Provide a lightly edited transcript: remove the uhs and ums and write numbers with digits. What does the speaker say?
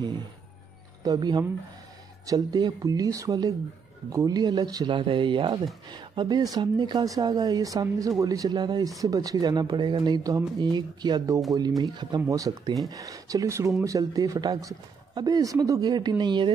तो अभी हम चलते हैं। पुलिस वाले गोली अलग चला रहे हैं यार। अबे सामने कहाँ से आ गया? ये सामने से गोली चला रहा है, इससे बच के जाना पड़ेगा, नहीं तो हम एक या दो गोली में ही ख़त्म हो सकते हैं। चलो इस रूम में चलते हैं फटाक से। अबे इसमें तो गेट ही नहीं है।